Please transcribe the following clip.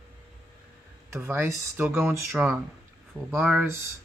Device still going strong. Full bars.